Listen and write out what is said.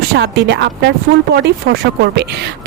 7 দিনে আপনার full body ফর্সা করবে।